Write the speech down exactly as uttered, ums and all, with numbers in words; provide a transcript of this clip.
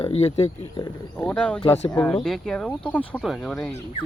ইয়েতে ওটা ওই ক্লাসে পড়লো? ডে কেয়ার, ও তখন ছোটো একেবারে।